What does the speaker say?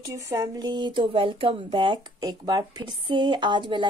Family, तो welcome back एक बार फिर से। आज मैं।